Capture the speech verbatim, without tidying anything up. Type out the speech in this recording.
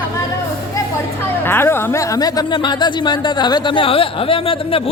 હારો, અમે અમે તમને માતાજી માનતા હતા, હવે તમે હવે હવે અમે તમને.